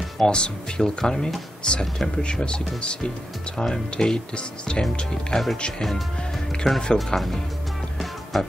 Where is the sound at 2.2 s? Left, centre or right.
Centre.